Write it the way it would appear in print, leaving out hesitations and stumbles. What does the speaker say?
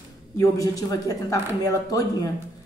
E o objetivo aqui é tentar comer ela todinha.